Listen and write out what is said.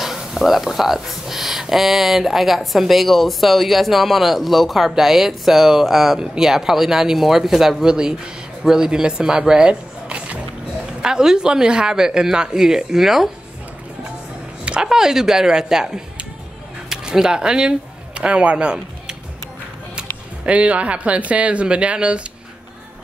I love apricots. And I got some bagels. So you guys know I'm on a low carb diet. So yeah, probably not anymore because I really, really be missing my bread. At least let me have it and not eat it, you know? I probably do better at that. I got onion and watermelon. And you know, I have plantains and bananas.